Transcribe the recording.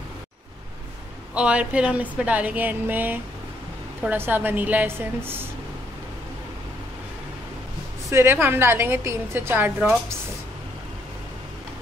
और फिर हम इस पर डालेंगे एंड में थोड़ा सा वनीला एसेंस। सिर्फ हम डालेंगे 3 से 4 ड्रॉप्स।